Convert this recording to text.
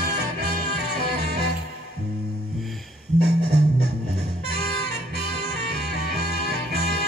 (no speech)